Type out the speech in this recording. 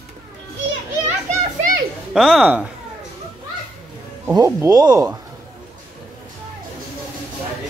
E eu que eu sei. Ah! O robô.